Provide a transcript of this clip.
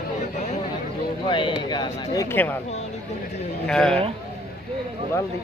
ݙیکھیں ول۔ ہاں۔ ول۔